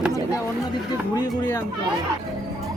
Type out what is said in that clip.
অন্য দিক দিয়ে ঘুরিয়ে ঘুরিয়ে আনতে হবে।